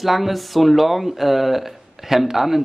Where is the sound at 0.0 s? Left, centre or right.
Centre.